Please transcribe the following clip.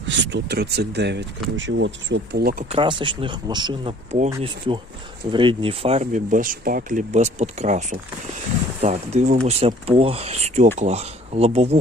139. Короче, от все по лакокрасочних, машина повністю в рідній фарбі, без шпаклі, без подкрасу. Так, дивимося по стеклах. Лобову.